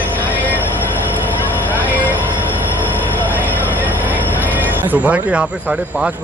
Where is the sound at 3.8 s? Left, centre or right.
Right.